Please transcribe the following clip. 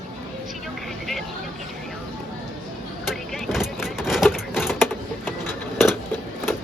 신용카드를 입력해 주세요. 거래가 완료되었습니다.